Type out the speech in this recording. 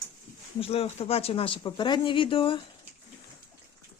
Можливо, хто бачив наше попереднє відео.